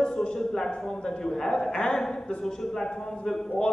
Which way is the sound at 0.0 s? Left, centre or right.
Centre.